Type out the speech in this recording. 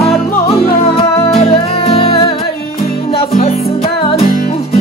Armonlar ey nafasidan.